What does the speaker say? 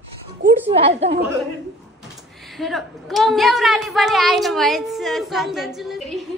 कुट्छु आज त म। मेरो देउरानी पनि आइनु भएछ।